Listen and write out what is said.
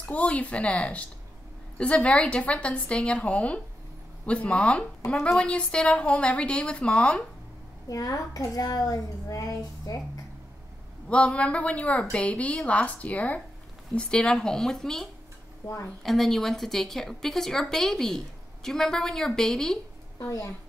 School you finished. Is it very different than staying at home with mom? Remember when you stayed at home every day with mom? Yeah, because I was very sick. Well, remember when you were a baby last year? You stayed at home with me? Why? And then you went to daycare because you're a baby. Do you remember when you were a baby? Oh, yeah.